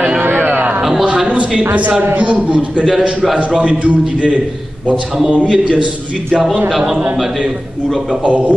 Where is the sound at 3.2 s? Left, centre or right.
Centre.